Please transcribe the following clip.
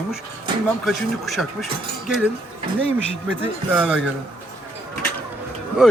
Bilmem kaçıncı kuşakmış. Gelin neymiş hikmeti beraber görelim. Böyle.